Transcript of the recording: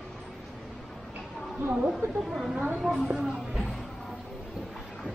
もう置くところないもんな。